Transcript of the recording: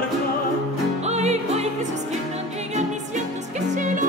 Ay, ay, Jesús, que no niegue a mis llantos, que se lo